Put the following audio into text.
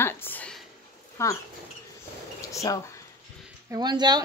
Nuts. Huh. So, everyone's out.